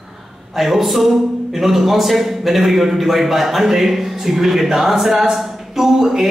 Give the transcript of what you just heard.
I hope so you know the concept. Whenever you have to divide by 100, so you will get the answer as 2.